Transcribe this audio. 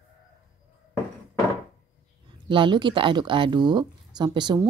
Lalu kita aduk-aduk sampai semua.